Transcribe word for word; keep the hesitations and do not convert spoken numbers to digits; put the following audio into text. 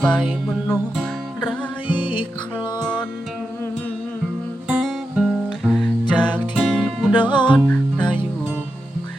ไปบนนกไร้คลอน จากถิ่นอุดรนาอยู่